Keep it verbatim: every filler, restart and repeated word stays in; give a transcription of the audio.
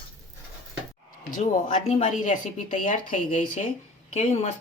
જુઓ, આજની મારી રેસીપી તૈયાર થઈ ગઈ છે. કેવી મસ્ત.